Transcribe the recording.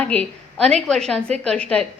मागे अनेक वर्षांचे कष्ट आहेत.